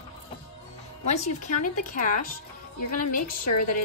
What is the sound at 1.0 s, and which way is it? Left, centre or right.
Speech, left.